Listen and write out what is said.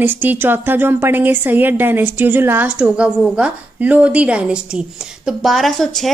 Dynasty, चौथा जो हम पढ़ेंगे सैयद डायनेस्टी, और जो लास्ट होगा वो होगा लोधी डायनेस्टी। तो 1206